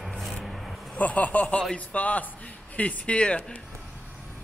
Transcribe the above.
Oh, he's fast. He's here.